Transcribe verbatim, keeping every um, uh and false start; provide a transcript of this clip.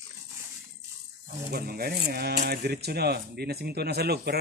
Ang uban man gani nga diretso na, hindi na simento ng salog para.